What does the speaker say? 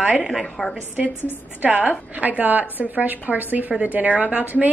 And I harvested some stuff. I got some fresh parsley for the dinner I'm about to make.